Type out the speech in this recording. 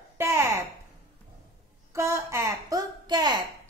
Tap. K app cap.